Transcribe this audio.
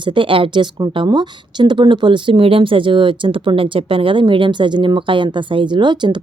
అయితే యాడ్ చేసుకుంటాము. చింతపండు పులుసు మీడియం సైజు చింతపండు అని చెప్పాను కదా, మీడియం సైజు నిమ్మకాయ అంత సైజులో.